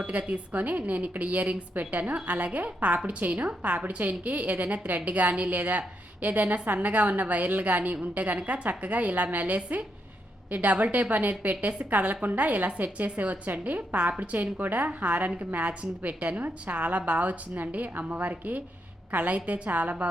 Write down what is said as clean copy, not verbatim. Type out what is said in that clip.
గా తీసుకొని నేను ఇక్కడ ఇయర్ రింగ్స్ పెట్టాను. అలాగే పాపిడి చైన్కి ఏదైనా థ్రెడ్ కానీ లేదా ఏదైనా సన్నగా ఉన్న వైర్లు కానీ ఉంటే కనుక చక్కగా ఇలా మెలేసి ఈ డబుల్ టేప్ అనేది పెట్టేసి కదలకుండా ఇలా సెట్ చేసేవచ్చండి. పాపిడి చైన్ కూడా హారానికి మ్యాచింగ్ పెట్టాను. చాలా బాగా వచ్చిందండి. అమ్మవారికి కళ అయితే చాలా బాగా.